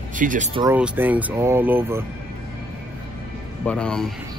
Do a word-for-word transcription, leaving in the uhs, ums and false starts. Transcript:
She just throws things all over. But um,